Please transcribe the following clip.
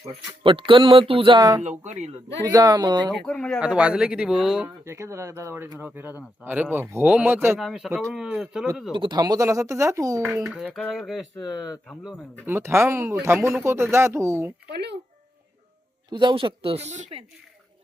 पटकन मग तू जा. लवकर येईल. तू जा मग. लवकर म्हणजे. आता वाजले किती बघ. एकेच दादा वाडीत राव फिरायचं नसतं. अरे हो मग आम्ही सकाळून चलतच जाऊ. तू थांबवता नसत तर जा तू. एका जागेवर काही थांबलो नाही. मग थांबू नको तर जा तू. तू जाऊ शकतोस.